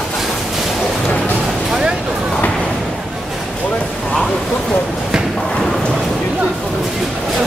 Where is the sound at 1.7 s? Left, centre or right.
Centre.